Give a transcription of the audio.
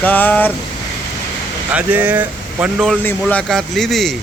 નમસ્કાર. આજે પંડોળની મુલાકાત લીધી.